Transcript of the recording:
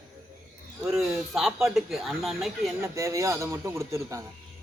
ஒரு சாப்பாட்டுக்கு அன்னைக்கு என்ன தேவையோ அதை மட்டும் கொடுத்துருக்காங்க.